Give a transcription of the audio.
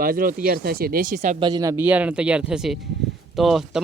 બાજરો તૈયાર થશે, દેશી શાકભાજીના બિયારણ તૈયાર થશે. તો.